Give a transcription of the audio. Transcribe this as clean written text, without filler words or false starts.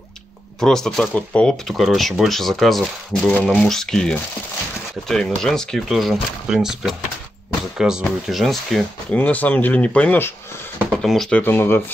Просто так вот по опыту, короче, больше заказов было на мужские. Хотя и на женские тоже, в принципе, заказывают и женские. И на самом деле не поймешь, потому что это надо.